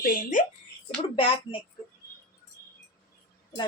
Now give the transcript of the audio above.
అయిపోయింది. ఇప్పుడు back neck ఇలా.